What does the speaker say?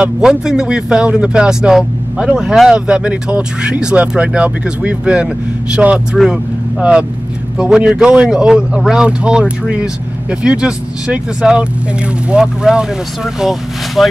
One thing that we've found in the past, now I don't have that many tall trees left right now because we've been shot through, but when you're going around taller trees, if you just shake this out and you walk around in a circle by